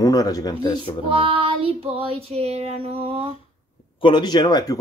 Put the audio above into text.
Uno era Gli gigantesco, veramente. squali poi c'erano. Quello di Genova è più